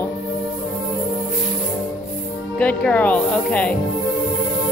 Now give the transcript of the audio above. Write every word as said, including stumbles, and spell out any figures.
Good girl. Okay.